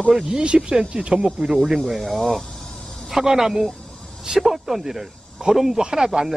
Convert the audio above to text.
20cm 접목 부위를 올린 거예요. 사과나무 씹었던 데를 거름도 하나도 안.